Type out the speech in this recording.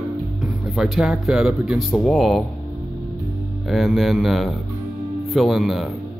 If I tack that up against the wall and then fill in the